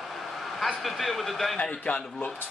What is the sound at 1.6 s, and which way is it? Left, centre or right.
Speech, left.